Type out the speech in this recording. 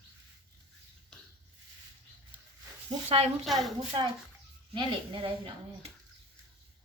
ฮุบใส่ ฮุบใส่ลูก ฮุบใส่ แน่เล็บแน่ใดพี่น้องเนี่ย